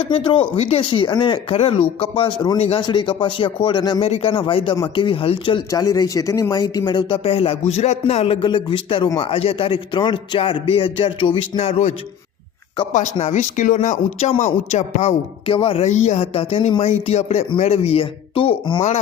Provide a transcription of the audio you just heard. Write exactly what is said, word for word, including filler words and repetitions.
મિત્રો, વિદેશી અને ઘરેલું કપાસ, રૂની ગાંસડી, કપાસિયા ખોળ અને અમેરિકાના વાયદામાં કેવી હલચલ ચાલી રહી છે તેની માહિતી મેળવતા પહેલા ગુજરાતના અલગ અલગ વિસ્તારોમાં આજે તારીખ ત્રણ ચાર બે હજાર ચોવીસના રોજ કપાસના વીસ કિલોના ઊંચામાં ઊંચા ભાવ કેવા રહ્યા હતા તેની માહિતી આપણે મેળવીએ તો માણા.